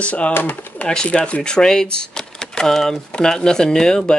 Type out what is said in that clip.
I actually got through trades. Nothing new, but.